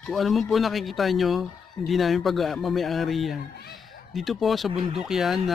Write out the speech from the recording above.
Kung ano man po nakikita nyo, hindi namin pag-mamayari yan. Dito po sa bundok yan.